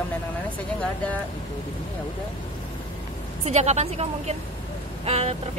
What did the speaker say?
Nenek-nenek saya nggak ada gitu, jadinya ya udah. Sejak kapan sih kau mungkin?